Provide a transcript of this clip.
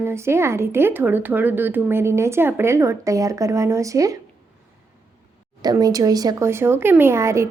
છે. આ રીતે થોડું થોડું દૂધ ઉમેરીને જ આપણે લોટ તૈયાર કરવાનો છે. તમે જોઈ શકો છો કે મેં આ રીતે.